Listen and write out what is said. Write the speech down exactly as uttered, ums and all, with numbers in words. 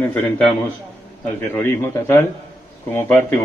Enfrentamos al terrorismo estatal como parte.